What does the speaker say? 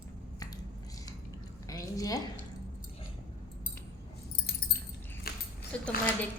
এই যে, তো তোমরা দেখতে।